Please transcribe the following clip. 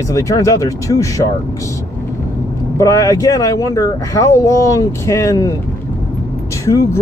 So it turns out there's two sharks. But again, I wonder how long can two